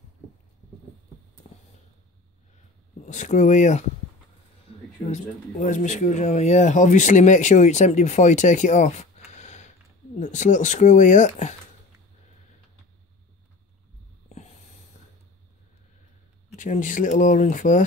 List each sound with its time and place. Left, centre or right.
1.5 s a sound: left
3.1 s speech: left
5.1 s speech: left
16.5 s speech: left